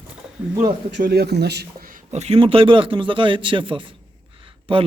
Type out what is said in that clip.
Bıraktık, şöyle yakınlaş. Bak yumurtayı bıraktığımızda gayet şeffaf. Parlak.